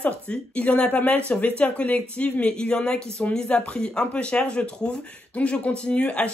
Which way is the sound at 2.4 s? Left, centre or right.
Centre.